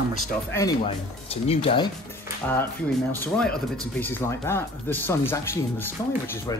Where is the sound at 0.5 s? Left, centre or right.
Centre.